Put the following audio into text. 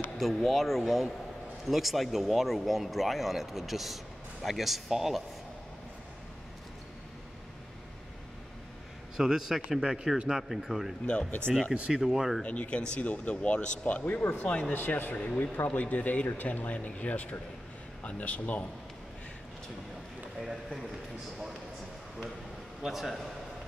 The water won't, looks like the water won't dry on it, would just, I guess, fall off. So this section back here has not been coated. No, it's not. And you can see the water. And you can see the water spot. We were flying this yesterday. We probably did 8 or 10 landings yesterday on this alone. Hey, that thing is a piece of art. It's incredible. What's that?